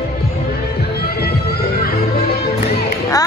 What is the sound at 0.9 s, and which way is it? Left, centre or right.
Music, left.